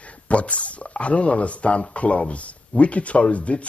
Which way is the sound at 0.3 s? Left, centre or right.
Left.